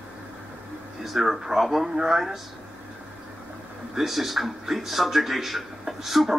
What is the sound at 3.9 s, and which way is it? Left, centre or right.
Speech, centre.